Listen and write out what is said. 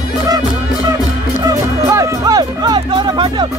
दाउरा फाट्यो।